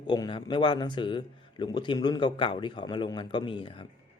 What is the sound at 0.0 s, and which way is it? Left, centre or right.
Speech, centre.